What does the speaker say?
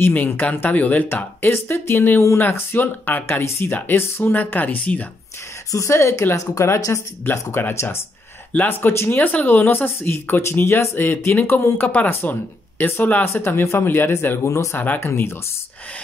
Y me encanta Biodelta. Este tiene una acción acaricida, es una acaricida. Sucede que las cochinillas algodonosas y cochinillas tienen como un caparazón. Eso la hace también familiares de algunos arácnidos.